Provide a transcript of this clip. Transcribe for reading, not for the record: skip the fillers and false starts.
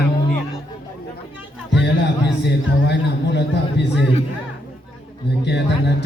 เถราภิเษก ถวายน้ำมูรธาภิเษก แก่ท่านอาจ